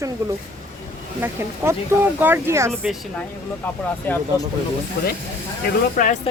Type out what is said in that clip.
গুলো দেখেন কত গর্জিয়াস। এগুলো বেশি নাই, এগুলো কাপড় আছে 8-10-15 গজ করে। এগুলো প্রাইস।